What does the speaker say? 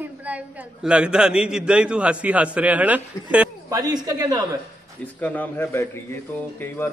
लगता नहीं, जिद्दां ही तू हासी हंस रहा है ना। पाजी, इसका क्या नाम है? इसका नाम है बैटरी। ये तो कई बार।